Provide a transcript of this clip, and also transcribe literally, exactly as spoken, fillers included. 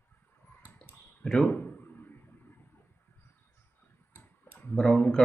ഒരു ബ്രൗൺ.